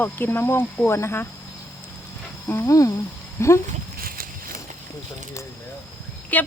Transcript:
กินมะม่วงกวนนะคะ อืม เก็บ